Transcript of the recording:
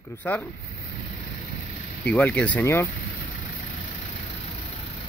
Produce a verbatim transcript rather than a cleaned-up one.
Cruzar, igual que el señor.